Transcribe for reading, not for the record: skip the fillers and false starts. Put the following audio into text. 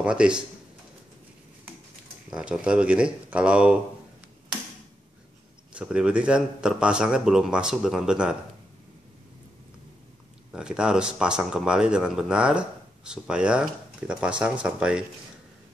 Otomatis. Nah, contohnya begini, kalau seperti ini kan terpasangnya belum masuk dengan benar. Nah, kita harus pasang kembali dengan benar supaya kita pasang sampai.